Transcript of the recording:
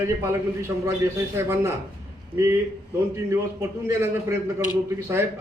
पालकमंत्री शंभूराज देसाई साहेबांना मी 2-3 दिवस पटवून देण्याचा प्रयत्न करत होतो की साहेब.